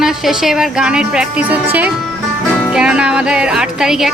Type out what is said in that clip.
শেষে এবার গানের প্র্যাকটিস হচ্ছে, কেননা আমাদের 8 তারিখে।